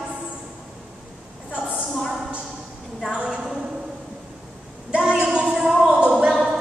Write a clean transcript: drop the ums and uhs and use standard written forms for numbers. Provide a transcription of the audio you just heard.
I felt smart and valuable. Valuable for all the wealth.